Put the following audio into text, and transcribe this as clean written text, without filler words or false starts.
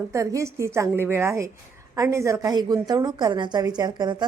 तर हीच ती चांगली वेळ आहे. आणि जर काही गुंतवणूक करण्याचा विचार करत